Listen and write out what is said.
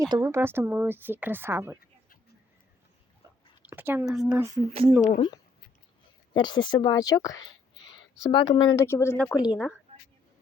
То ви просто молодці, красави. Таке у нас дно. Зараз я собачок. Собаки в мене доки будуть на колінах.